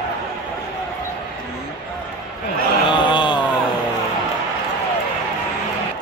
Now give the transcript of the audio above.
No.